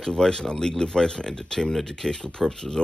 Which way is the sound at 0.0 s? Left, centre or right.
Centre.